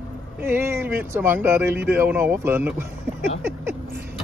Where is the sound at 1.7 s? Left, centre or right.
Right.